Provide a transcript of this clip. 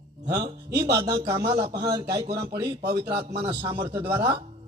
હા, એ બધા કામાલ આપા કાંઈ કોરા પડી પવિત્ર આત્માના સામર્થ્ય દ્વારા.